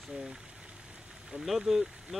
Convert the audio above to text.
Saying? Another